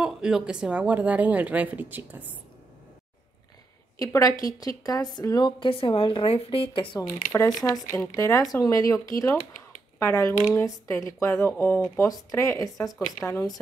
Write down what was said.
Lo que se va a guardar en el refri, chicas. Y por aquí, chicas, lo que se va al refri, que son fresas enteras, son medio kilo para algún licuado o postre. Estas costaron